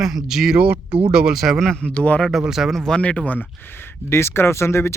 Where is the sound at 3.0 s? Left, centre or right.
Left.